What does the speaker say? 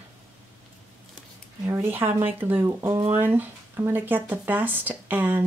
I already have my glue on. I'm going to get the best end.